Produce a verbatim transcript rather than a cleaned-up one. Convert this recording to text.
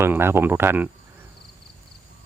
บิ่งนะครับผมทุกท่าน